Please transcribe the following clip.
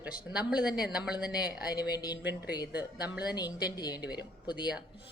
പ്രശ്നം. നമ്മൾ തന്നെ അതിന് വേണ്ടി ഇൻവെൻറ്റ് ചെയ്ത് നമ്മൾ തന്നെ ഇൻറ്റൻറ്റ് ചെയ്യേണ്ടി വരും പുതിയ.